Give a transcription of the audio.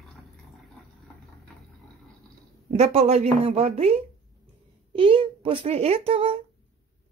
До половины воды. И после этого